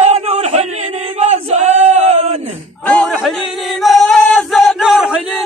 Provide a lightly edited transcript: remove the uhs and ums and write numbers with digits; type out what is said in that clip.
نور حليني مازال، نور حليني مازال، نور حليني.